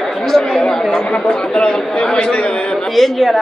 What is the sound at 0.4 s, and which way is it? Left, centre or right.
Chatter, left.